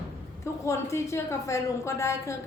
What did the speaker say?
ทุกคนที่เชื่อกาแฟลุงก็ได้เครื่อง